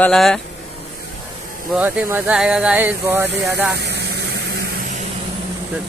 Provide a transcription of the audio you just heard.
वाला है, बहुत ही मजा आएगा गाइस, बहुत ही ज्यादा। तो।